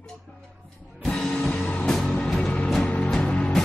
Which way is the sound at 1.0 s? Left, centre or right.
Centre.